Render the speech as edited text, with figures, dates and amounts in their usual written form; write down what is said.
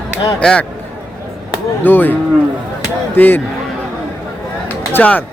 এক, দুই, তিন, চার।